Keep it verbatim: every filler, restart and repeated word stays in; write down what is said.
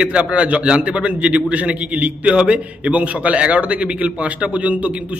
ক্ষেত্রে আপনারা জানতে পারবেন যে ডেপুটেশনে কী কী লিখতে হবে এবং সকাল এগারোটা থেকে বিকেল পাঁচটা পর্যন্ত কিন্তু।